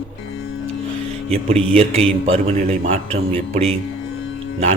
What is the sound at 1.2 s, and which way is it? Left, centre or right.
Speech, right.